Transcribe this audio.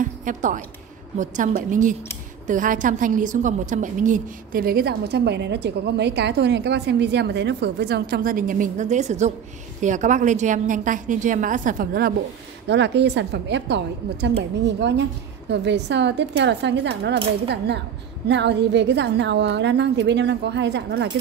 Ép tỏi 170.000, từ 200 thanh lý xuống còn 170.000. Thì về cái dạng 170 này nó chỉ còn có mấy cái thôi nên các bác xem video mà thấy nó phù hợp với trong gia đình nhà mình, nó dễ sử dụng thì các bác lên cho em nhanh tay, lên cho em mã sản phẩm đó là cái sản phẩm ép tỏi 170.000 các bác nhé. Rồi về sau tiếp theo là sang cái dạng đó là về cái dạng nạo. Nạo thì về cái dạng nạo đa năng thì bên em đang có hai dạng, đó là cái.